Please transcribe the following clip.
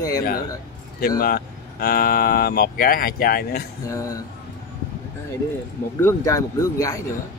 Em nữa rồi. Thêm một gái hai trai nữa. Hai đứa em, một đứa con trai một đứa con gái nữa.